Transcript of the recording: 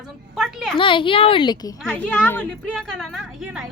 अजून पटल्या. नाही, ही आवडली की. हा, ही आवडली प्रियंकाला ना, ही नाही.